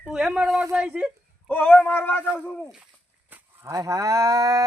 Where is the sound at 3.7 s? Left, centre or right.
Right.